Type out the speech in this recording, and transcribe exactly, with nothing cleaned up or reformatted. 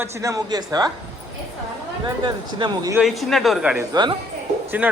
చిన్న ముగ్గు వేస్తావా? లేదు, లేదు, చిన్న ముగ్గు. ఇగో ఈ చిన్న డోర్ కాడ వేస్తాను చిన్న.